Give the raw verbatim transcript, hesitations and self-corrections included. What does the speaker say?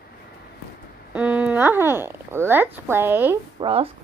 Mm, okay, let's play Frost.